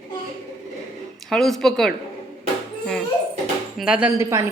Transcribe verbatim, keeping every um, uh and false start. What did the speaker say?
हळूच पकड. हं. दादाला दे पाणी.